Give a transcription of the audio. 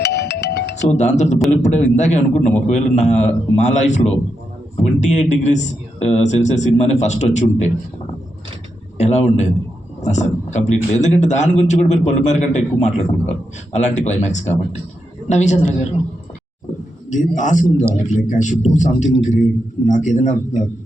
So దాని తర్వాత ఇప్పుడే ఇందాకే అనుకున్నాం, ఒకవేళ మా లైఫ్లో 28 డిగ్రీస్ సెల్సియస్ సినిమానే ఫస్ట్ వచ్చి ఉంటే ఎలా ఉండేది అసలు కంప్లీట్లీ. ఎందుకంటే దాని గురించి కూడా మీరు పొలిమేర కంటే ఎక్కువ మాట్లాడుకుంటారు, అలాంటి క్లైమాక్స్ కాబట్టి. నవీన్ చంద్ర గారు. ఆశ ఉంది వాళ్ళకి, like I should do something great. నాకు ఏదైనా.